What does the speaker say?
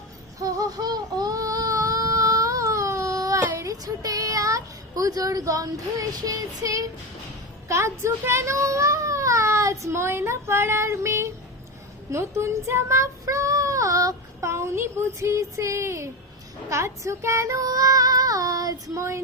হো হো হো ও আয়রে ছুটে আয়, পুজোর গন্ধ এসেছে। কাঁদছো কেন আজ ময়না পাড়ার মেয়ে? নতুন জামা ফ্রক পাওনি বুঝিছে, কাঁদছো কেন আজ ময়না?